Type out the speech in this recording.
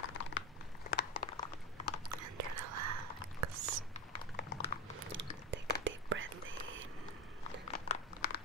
And relax. Take a deep breath in.